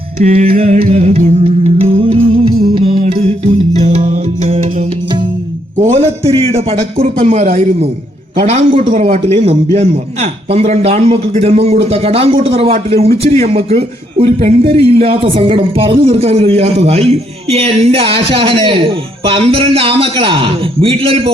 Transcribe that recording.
ഏഴഴകുള്ളൊരു നാട് കുഞ്ഞാങ്ങലം. കോലത്തിരിയുടെ പടക്കുറുപ്പന്മാരായിരുന്നു കടാങ്കോട്ട് തറവാട്ടിലെ നമ്പ്യാന്മാർ. 12 ആൺമക്കൾക്ക് ജന്മം കൊടുത്ത കടാങ്കോട്ട് തറവാട്ടിലെ ഉണിച്ചിരി അമ്മക്ക് ഒരു പെൺതരിയില്ലാത്ത സങ്കടം പറഞ്ഞു തീർക്കാൻ കഴിയാത്തതായി. എന്റെ ആശാനെ, 12 ആമക്കളാ. വീട്ടിലൊരു.